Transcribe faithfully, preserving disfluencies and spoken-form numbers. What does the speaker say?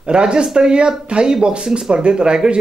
राज्यस्तरीय Thai boxing स्पर्धेत रायगड.